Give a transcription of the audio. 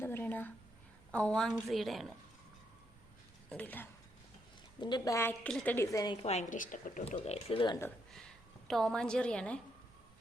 എന്താ പറയണ, ഒവാങ്സിയുടെയാണ്. കണ്ടില്ലേ? ഇതിന്റെ ബാക്കിലത്തെ ഡിസൈൻ എനിക്ക് ഭയങ്കര ഇഷ്ടപ്പെട്ടു കേട്ടോ ഗൈസ്. ഇത് കണ്ടോ, ടോം ആൻഡ് ജെറിയാണേ.